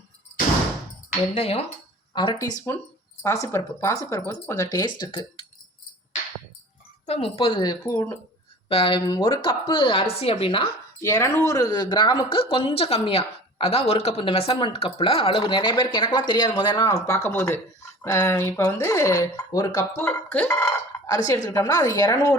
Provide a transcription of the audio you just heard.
வெந்தயம், அரை டீஸ்பூன் பாசிப்பருப்பு. பாசிப்பருப்பு வந்து கொஞ்சம் டேஸ்ட்டுக்கு. இப்போ 30 பூண்டு. இப்போ ஒரு கப்பு அரிசி அப்படின்னா 200 கிராமுக்கு கொஞ்சம் கம்மியாக, அதான் ஒரு கப்பு. இந்த மெஷர்மெண்ட் கப்பில் அளவு நிறைய பேருக்கு, எனக்கெல்லாம் தெரியாது முதல்லாம் பார்க்கும்போது. இப்போ வந்து ஒரு கப்புக்கு அரிசி எடுத்துக்கிட்டோம்னா அது 200.